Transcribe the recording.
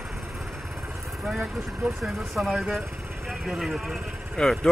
Ben yaklaşık 4 senedir sanayide görev yapıyorum. Evet.